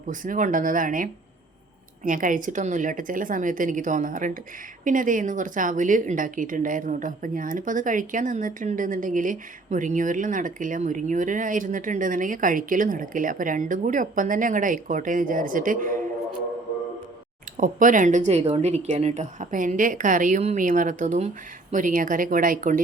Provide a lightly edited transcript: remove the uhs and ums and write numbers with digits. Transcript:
അപ്പൂസിന് കൊണ്ടുവന്നതാണേ. ഞാൻ കഴിച്ചിട്ടൊന്നുമില്ല കേട്ടോ, ചില സമയത്ത് എനിക്ക് തോന്നാറുണ്ട്. പിന്നെ അതേ ഇന്ന് കുറച്ച് അവൽ ഉണ്ടാക്കിയിട്ടുണ്ടായിരുന്നു കേട്ടോ. അപ്പോൾ ഞാനിപ്പോൾ അത് കഴിക്കാൻ നിന്നിട്ടുണ്ടെന്നുണ്ടെങ്കിൽ മുരിങ്ങൂരിൽ നടക്കില്ല, മുരിങ്ങൂര് ഇരുന്നിട്ടുണ്ടെന്നുണ്ടെങ്കിൽ കഴിക്കലും നടക്കില്ല. അപ്പോൾ രണ്ടും കൂടി ഒപ്പം തന്നെ അങ്ങോട്ട് ആയിക്കോട്ടെ എന്ന് വിചാരിച്ചിട്ട് ഒപ്പം രണ്ടും ചെയ്തുകൊണ്ടിരിക്കുകയാണ് കേട്ടോ. അപ്പോൾ എന്റെ കറിയും മീൻ വറുത്തതും മുരിങ്ങാക്കറിയൊക്കെ ഇവിടെ.